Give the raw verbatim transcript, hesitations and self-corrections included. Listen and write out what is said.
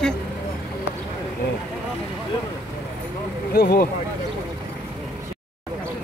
Eu vou.